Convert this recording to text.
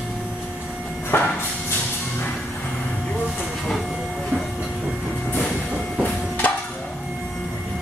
You work for the place that I told you.